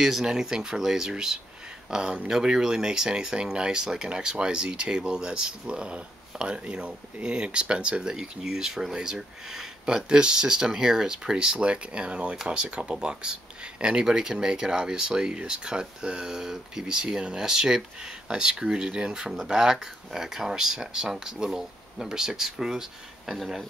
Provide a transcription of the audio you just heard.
Isn't anything for lasers. Nobody really makes anything nice like an XYZ table that's you know, inexpensive that you can use for a laser. But this system here is pretty slick and it only costs a couple bucks. Anybody can make it, obviously. You just cut the PVC in an S shape. I screwed it in from the back, countersunk little number 6 screws, and then I